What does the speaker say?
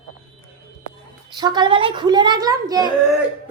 সকালবেলায় খুলে রাখলাম যে।